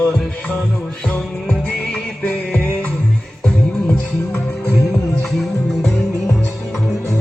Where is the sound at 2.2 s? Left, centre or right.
Left.